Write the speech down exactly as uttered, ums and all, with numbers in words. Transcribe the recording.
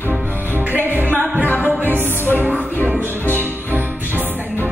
Krew ma prawo, by swoją chwilą żyć. Przestań.